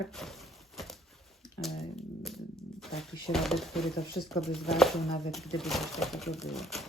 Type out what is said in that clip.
Taki środek, który to wszystko by zwalczył, nawet gdyby coś takiego było.